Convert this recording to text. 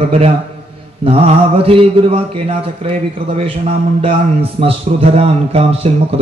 നാവധി ഗുരുവാക്യേന ചക്രേ വികൃതവേഷണാമുണ്ടാൻ ശ്മശ്രുധരാൻ കാംശൽ.